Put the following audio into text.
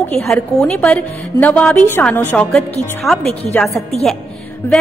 के हर कोने पर नवाबी शान शौकत की छाप देखी जा सकती है।